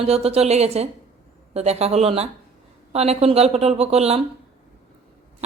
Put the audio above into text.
যেহেতু চলে গেছে, তো দেখা হলো না। অনেকক্ষণ গল্প টল্প করলাম।